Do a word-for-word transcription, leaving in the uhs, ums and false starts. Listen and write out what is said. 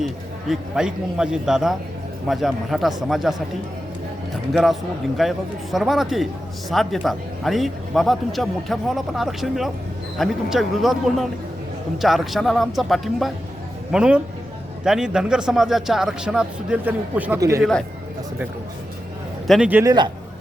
एक पाईक म्हणून माझे दादा माझ्या मराठा समाजासाठी, धनगर असो, लिंगायत असो, सर्वांना ते साथ देतात. आणि बाबा, तुमच्या मोठ्या भावाला पण आरक्षण मिळावं, आम्ही तुमच्या विरोधात बोलणार नाही, तुमच्या आरक्षणाला आमचा पाठिंबा आहे. म्हणून त्यांनी धनगर समाजाच्या आरक्षणात सुद्धा त्यांनी उपोषणात केलेला आहे, त्यांनी गेलेला आहे.